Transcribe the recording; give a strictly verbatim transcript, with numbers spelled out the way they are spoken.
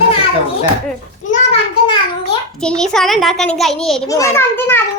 Chilli soda ഉണ്ടാക്കുകയാണെങ്കിൽ അതിന് എരിവ് വേണം.